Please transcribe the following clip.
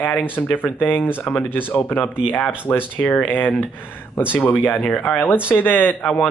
Adding some different things. I'm going to just open up the apps list here and let's see what we got in here. All right, let's say that I want